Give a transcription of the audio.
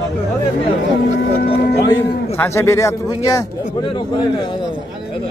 Qancha beryapti bunga?